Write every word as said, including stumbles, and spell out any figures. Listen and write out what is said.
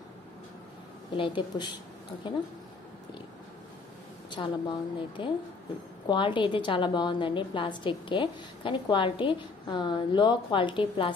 ఇలా అయితే పుష్, ఓకేనా. చాలా బాగుంది అయితే, క్వాలిటీ అయితే చాలా బాగుందండి. ప్లాస్టిక్కే కానీ క్వాలిటీ లో క్వాలిటీ ప్లాస్టిక్.